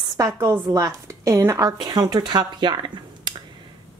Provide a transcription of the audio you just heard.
Speckles left in our countertop yarn.